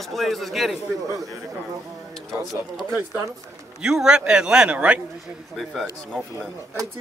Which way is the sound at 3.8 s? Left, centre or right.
Centre.